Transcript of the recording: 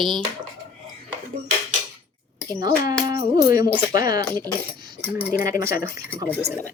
Tinola. Uy, umuusok pa. Init-init. Hindi na natin masyado. Makaubos na naman.